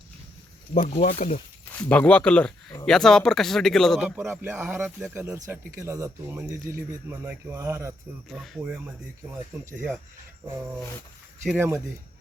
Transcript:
भगवा कलर. भगवा कलर याचा वापर कशासाठी केला जातो? वापर आपल्या आहारातल्या कलरसाठी केला जातो, म्हणजे जिलेबीत म्हणा किंवा आहारात, पोह्यामध्ये किंवा तुमच्या ह्या शिऱ्यामध्ये.